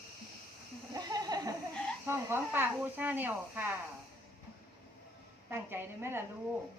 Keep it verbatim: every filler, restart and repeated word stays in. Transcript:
ช่องของป้าอู Channel ค่ะ ตั้งใจได้ไหมล่ะลูก